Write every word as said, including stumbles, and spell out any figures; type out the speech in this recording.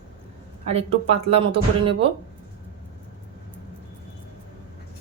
আর একটু পাতলা মতো করে নেব।